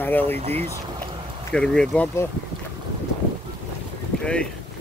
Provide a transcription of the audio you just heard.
Not LEDs. It's got a rear bumper. Okay.